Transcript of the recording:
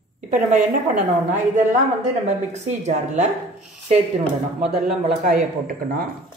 இப்போ நம்ம என்ன பண்ணணும்னா, இதெல்லாம் வந்து நம்ம மிக்சி ஜாரில் சேர்த்து விடணும். முதல்ல மிளகாயை போட்டுக்கணும்.